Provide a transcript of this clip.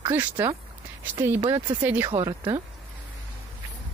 Къща. Ще ни бъдат съседи хората.